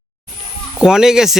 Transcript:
কনে গেছে?